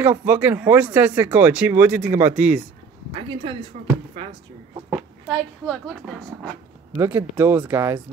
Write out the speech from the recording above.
Like a fucking horse testicle. Chibi, what do you think about these? I can tie these fucking faster. Like, look at this. Look at those guys.